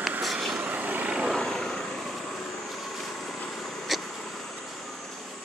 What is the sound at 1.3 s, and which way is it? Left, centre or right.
Vehicle, centre.